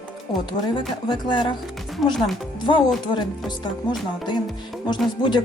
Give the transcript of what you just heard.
Отвори в еклерах. Можна два отвори, ось так, можна один, можна з будь-якого.